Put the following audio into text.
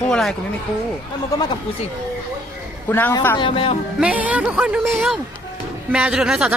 คู่อะไรกูไม่มีคู่ แล้วมึงก็มากับกูสิ กูนั่งฟัง แมวแมว แมวทุกคนดูแมว แมวจะโดนนักศึกษา